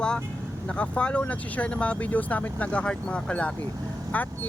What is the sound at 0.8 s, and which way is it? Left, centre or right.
Speech, centre.